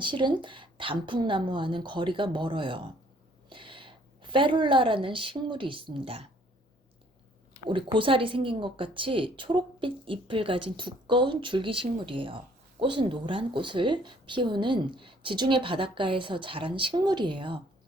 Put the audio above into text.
실은 단풍나무와는 거리가 멀어요. 페룰라라는 식물이 있습니다. 우리 고사리 생긴 것 같이 초록빛 잎을 가진 두꺼운 줄기식물이에요. 꽃은 노란 꽃을 피우는 지중해 바닷가에서 자란 식물이에요.